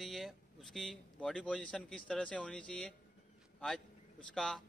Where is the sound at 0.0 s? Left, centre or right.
Centre.